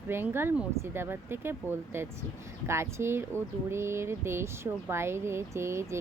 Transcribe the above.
বেঙ্গল মুর্শিদাবাদ থেকে বলতেছি। কাছের ও দূরের, দেশ ও বাইরে যে।